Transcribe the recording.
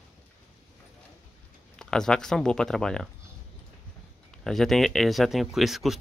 As vacas são boas para trabalhar. Elas já tem esse costume.